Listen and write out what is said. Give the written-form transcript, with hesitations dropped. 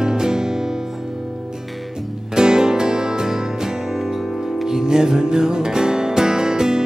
You never know.